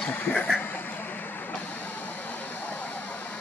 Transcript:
Up here.